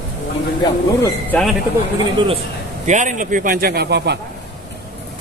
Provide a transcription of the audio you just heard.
Menggenggam, lurus, jangan ditekuk begini, lurus. Biarin lebih panjang nggak apa-apa.